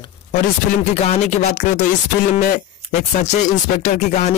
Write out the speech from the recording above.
और इस फिल्म की कहानी की बात करें तो इस फिल्म में एक सच्चे इंस्पेक्टर की कहानी।